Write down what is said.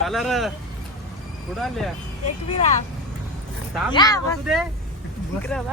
चला र, कुठं आल्या? एकविरा. थांब, बसू दे.